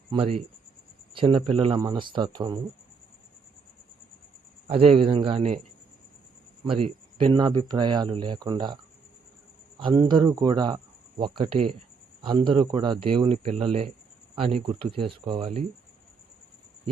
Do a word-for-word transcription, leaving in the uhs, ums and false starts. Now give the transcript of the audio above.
మరి చిన్నపిల్లల మనస్తత్వము, అదేవిధంగానే మరి భిన్నాభిప్రాయాలు లేకుండా అందరూ కూడా ఒక్కటే, అందరూ కూడా దేవుని పిల్లలే అని గుర్తు చేసుకోవాలి.